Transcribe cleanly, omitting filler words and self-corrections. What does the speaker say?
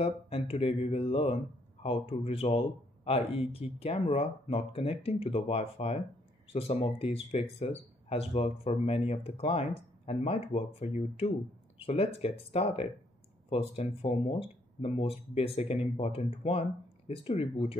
Up, and today we will learn how to resolve ieGeek camera not connecting to the Wi-Fi. So some of these fixes has worked for many of the clients and might work for you too. So let's get started. First and foremost, the most basic and important one is to reboot your